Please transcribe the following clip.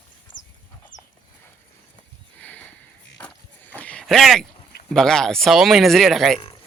रेडा बघा, 1.25 महिन्याचं रेडा काय.